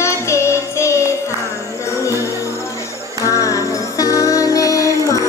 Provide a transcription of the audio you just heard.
तेचे सांगणे माणसाने.